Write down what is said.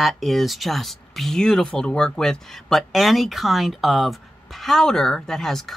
That is just beautiful to work with, but any kind of powder that has